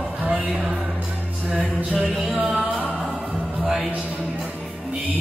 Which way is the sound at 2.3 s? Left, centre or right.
Centre.